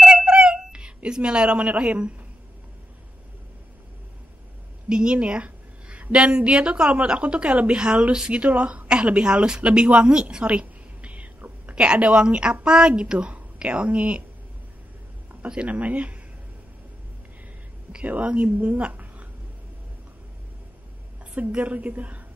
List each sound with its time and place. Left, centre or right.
0.0 s a sound: centre
4.8 s a woman's voice: centre
10.3 s whispering: right
12.6 s a woman's voice: centre
15.4 s a woman's voice: right
18.0 s a woman's voice: right
21.5 s a woman's voice: right